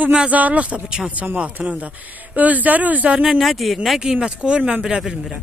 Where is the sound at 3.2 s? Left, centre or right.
Centre.